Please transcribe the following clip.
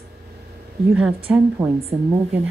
You have 10 points and Morgan